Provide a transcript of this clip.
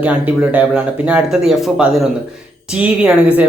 അടിപൊളി ടേബിളാണ്. പിന്നെ അടുത്തത് F11 TV ആണ് ഗൈസ്.